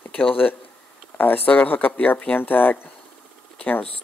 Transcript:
It kills it. I still gotta hook up the RPMTac. Camera's